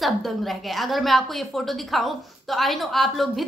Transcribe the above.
सब दंग रह गए। अगर मैं आपको ये फोटो दिखाऊं तो I know आप लोग भी।